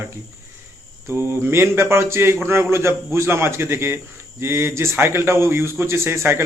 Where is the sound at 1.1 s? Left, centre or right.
Right.